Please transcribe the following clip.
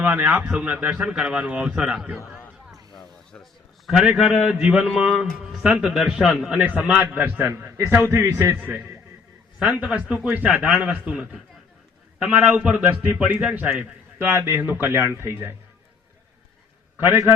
અને આપ સૌના દર્શન કરવાનો અવસર આપ્યો. ખરેખર જીવનમાં સંત દર્શન અને સમાજ દર્શન એ સૌથી વિશેષ છે. સંત વસ્તુ કોઈ સાધારણ વસ્તુ નથી. તમારા ઉપર દ્રષ્ટિ પડી જાય ને સાહેબ, તો આ દેહનું કલ્યાણ થઈ જાય ખરેખર.